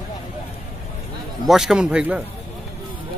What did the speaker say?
বয়স কেমন ভাই এগুলা?